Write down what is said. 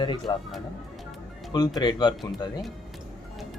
Cloth madam, full thread work ఉంటుంది.